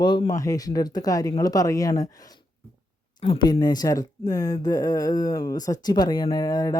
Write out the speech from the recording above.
മഹേഷിന്റെ അടുത്ത് കാര്യങ്ങൾ പറയുകയാണ്. പിന്നെ ശരത് ഇത് സച്ചി പറയാണ്, എടാ.